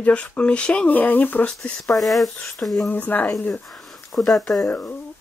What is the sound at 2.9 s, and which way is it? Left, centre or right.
Speech, left.